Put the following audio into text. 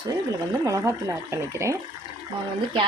இதில் வந்து மிளகாத்தூள் ஆட் பண்ணிக்கிறேன். நாங்கள் வந்து.